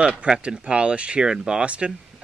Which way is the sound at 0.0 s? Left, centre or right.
Centre.